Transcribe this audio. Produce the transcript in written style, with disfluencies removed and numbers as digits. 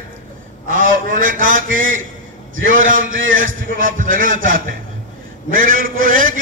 और उन्होंने कहा कि जीवाराम जी एसटी को वापस लगाना चाहते हैं। मैंने उनको एक ही